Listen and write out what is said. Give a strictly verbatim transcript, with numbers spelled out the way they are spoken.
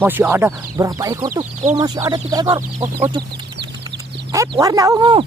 Masih ada berapa ekor tuh? Oh, masih ada tiga ekor. Oh, oh, cuk. Eh, warna ungu.